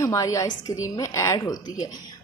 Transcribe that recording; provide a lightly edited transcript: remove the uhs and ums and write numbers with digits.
हमारी आइसक्रीम में ऐड होती है।